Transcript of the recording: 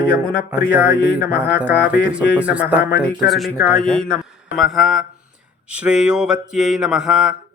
ಯಮುನಪ್ರಿಯಾಯೈ ನಮಃ. ಕಾವೇರ್ಯೈ ನಮಃ. ಮಣಿಕರ್ಣಿಕಾಯೈ ನಮಃ. ಶ್ರೇಯೋವತ್ಯೈ ನಮಃ.